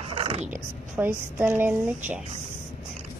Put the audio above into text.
So you just place them in the chest.